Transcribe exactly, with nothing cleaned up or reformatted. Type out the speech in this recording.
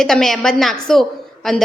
તમે એમ જ નાખશો અંદર.